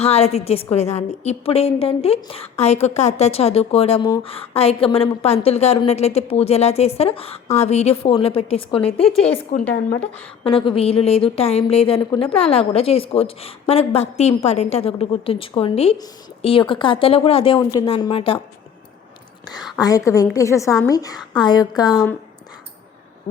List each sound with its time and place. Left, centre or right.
0.0 s a woman's voice: left
9.6 s a woman's voice: centre
10.4 s a woman's voice: left
19.8 s a woman's voice: centre